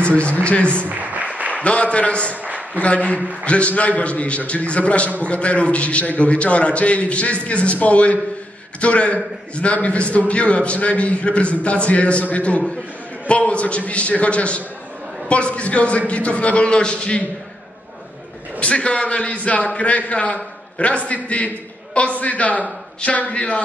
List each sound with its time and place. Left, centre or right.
0.1 s a man's voice: left
0.8 s applause: right
1.5 s a man's voice: left
2.4 s a sound: right
2.8 s a man's voice: left
18.6 s a man's voice: left